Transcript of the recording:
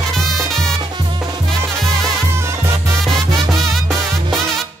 (no speech)